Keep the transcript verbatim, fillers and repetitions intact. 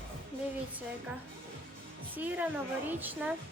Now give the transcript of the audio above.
Дивіться, яка сіра, новорічна.